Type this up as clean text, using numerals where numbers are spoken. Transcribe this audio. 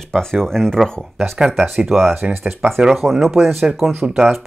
Espacio en rojo. Las cartas situadas en este espacio rojo no pueden ser consultadas.